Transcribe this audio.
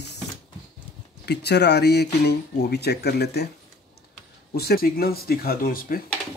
Picture आ रही है कि नहीं वो भी चेक कर लेते हैं। उससे सिग्नल्स दिखा दूं इस पर।